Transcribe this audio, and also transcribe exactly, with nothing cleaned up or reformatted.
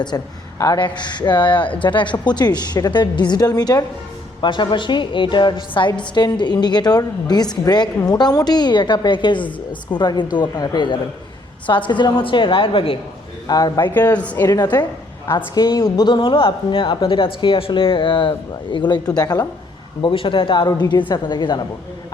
যাচ্ছেন। আর এক যেটা একশো পঁচিশ, সেটাতে ডিজিটাল মিটার, পাশাপাশি এটার side stand indicator, disc brake, মোটামুটি একটা প্যাকেজ স্কুটার কিন্তু আপনারা পেয়ে যাবেন। সো আজকে ছিলাম হচ্ছে রায়েরবাগে আর বাইকার্স এরিনাতে। আজকেই উদ্বোধন হলো। আপনি আপনাদের আজকে আসলে আহ, এগুলো একটু দেখালাম, ভবিষ্যতে হয়তো আরও ডিটেলস আপনাদেরকে জানাবো।